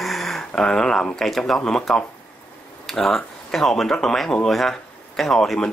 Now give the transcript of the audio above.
Nó làm cây chóc gốc nữa mất công. Đó, cái hồ mình rất là mát mọi người ha. Cái hồ thì mình.